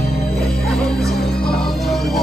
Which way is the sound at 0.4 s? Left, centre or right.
Centre.